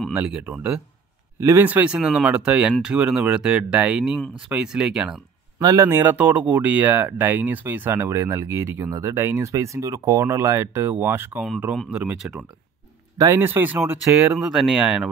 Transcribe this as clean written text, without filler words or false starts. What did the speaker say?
നൽകിയിട്ടുണ്ട്. ലിവിങ് സ്പേസിൽ നിന്നും അടുത്ത എൻട്രി വരുന്ന ഇവിടുത്തെ ഡൈനിങ് സ്പേസിലേക്കാണ്. നല്ല നീളത്തോടു കൂടിയ ഡൈനിങ് സ്പേസാണ് ഇവിടെ നൽകിയിരിക്കുന്നത്. ഡൈനിങ് സ്പേസിന്റെ ഒരു കോർണറിലായിട്ട് വാഷ് കൗണ്ടറും നിർമ്മിച്ചിട്ടുണ്ട്. ഡൈനിങ് സ്പേസിനോട് ചേർന്ന് തന്നെയാണ്.